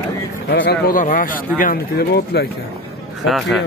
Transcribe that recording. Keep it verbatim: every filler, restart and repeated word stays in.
Qoraqalpoqdan Rashid degannikida bu otlar ekan. Ha, ha.